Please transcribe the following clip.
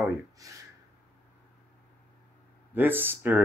You. This spirit.